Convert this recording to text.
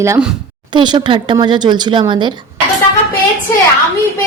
দিলাম। তো এইসব ঠাট্টা মজা চলছিল আমাদের। এত টাকা পেয়েছে, আমি।